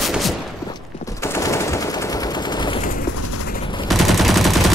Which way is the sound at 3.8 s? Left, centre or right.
Centre.